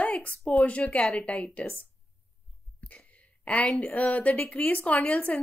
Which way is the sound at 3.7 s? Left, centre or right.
Left.